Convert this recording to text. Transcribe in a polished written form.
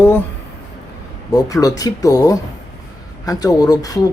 머플러 팁도 한쪽으로 푹.